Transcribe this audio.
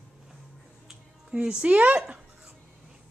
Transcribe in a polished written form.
Can you see it?